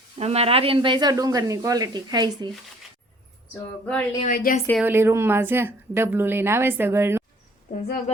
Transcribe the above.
અમારા આર્યનભાઈ જો ડુંગરની ક્વોલિટી ખાય છે. જો ગળ લેવા ગયા છે, ઓલી રૂમમાં છે, ડબલું લઈને આવે છે ગળનું. તો જો.